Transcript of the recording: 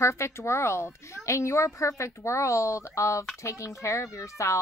Perfect world. In your perfect world of taking care of yourself.